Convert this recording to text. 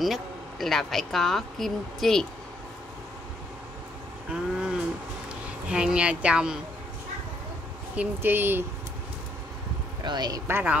Nhất là phải có kim chi. Hàng nhà chồng, kim chi, rồi ba rọi.